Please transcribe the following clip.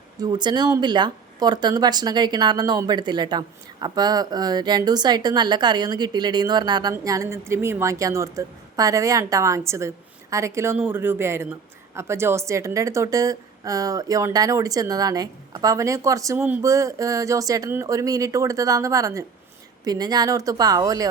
ജൂട്ട്സിന് നോമ്പില്ല, പുറത്തുനിന്ന് ഭക്ഷണം കഴിക്കണ കാരണം നോമ്പെടുത്തില്ല കേട്ടോ. അപ്പോൾ 2 ദിവസമായിട്ട് നല്ല കറിയൊന്നും കിട്ടിയില്ലടി എന്ന് പറഞ്ഞ കാരണം ഞാൻ ഇന്ന് ഇത്തിരി മീൻ വാങ്ങിക്കാമെന്ന് ഓർത്ത് പരവയാണ് കേട്ടോ വാങ്ങിച്ചത്. 1/2 കിലോ 100 രൂപയായിരുന്നു. അപ്പോൾ ജോസ് ചേട്ടന്റെ അടുത്തോട്ട് യോണ്ടാൻ ഓടി ചെന്നതാണേ. അപ്പോൾ അവന് കുറച്ച് മുമ്പ് ജോസ് ചേട്ടൻ ഒരു മീനിട്ട് കൊടുത്തതാന്ന് പറഞ്ഞ്. പിന്നെ ഞാൻ ഓർത്തു പാവമല്ലേ.